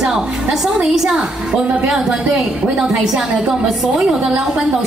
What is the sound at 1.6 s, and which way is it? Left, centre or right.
A woman's voice, right.